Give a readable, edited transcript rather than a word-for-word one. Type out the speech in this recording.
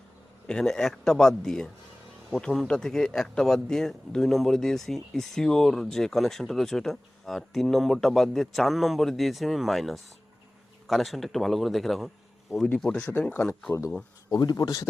এখানে একটা বাদ দিয়ে, প্রথমটা থেকে একটা বাদ দিয়ে 2 নম্বরে দিয়েছি ইসিওর যে কানেকশানটা রয়েছে ওটা, আর 3 নম্বরটা বাদ দিয়ে 4 নম্বরে দিয়েছি আমি মাইনাস। কানেকশানটা একটু ভালো করে দেখে রাখো। ওবিডি পোর্টের সাথে আমি কানেক্ট করে দেবো। ওবিডি পোর্টের সাথে।